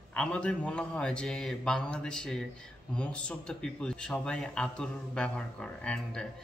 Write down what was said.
আমাদের মনে হয় যে বাংলাদেশে most of the people সবাই আতর ব্যবহার করে অ্যান্ড।